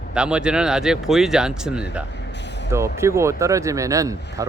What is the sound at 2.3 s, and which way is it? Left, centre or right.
Vehicle, left.